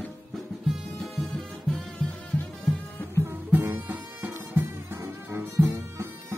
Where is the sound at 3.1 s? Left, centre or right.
Right.